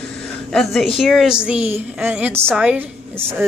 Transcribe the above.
And here is the inside. It's